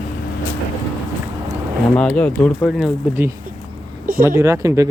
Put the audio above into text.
આમાં જો ધૂળ પડીને બધી મજૂર રાખીને ભેગી.